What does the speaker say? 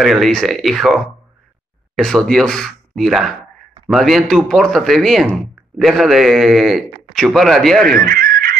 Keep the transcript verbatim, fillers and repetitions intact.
Le dice, hijo, eso Dios dirá. Más bien tú pórtate bien, deja de chupar a diario.